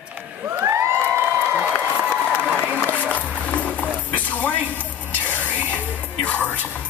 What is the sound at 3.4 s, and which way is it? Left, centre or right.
Music, left.